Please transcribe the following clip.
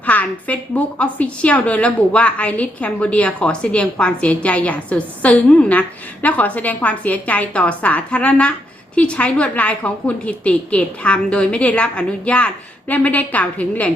ผ่าน Facebook Official โดยระบุว่า Iris Cambodia ขอแสดงความเสียใจอย่างสุดซึ้งนะ และขอแสดงความเสียใจต่อสาธารณะที่ใช้ลวดลายของคุณธิติเกตธรรม โดยไม่ได้รับอนุญาต และไม่ได้กล่าวถึงแหล่ง